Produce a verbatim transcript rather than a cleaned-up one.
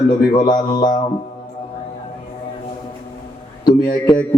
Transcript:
নবী বলে, আল্লাহ, তুমি এক এক।